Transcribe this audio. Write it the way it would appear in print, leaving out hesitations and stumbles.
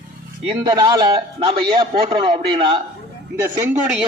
இந்த நாளை நாம ஏன் போற்றணும் அப்படின்னா, இந்த செங்கொடி.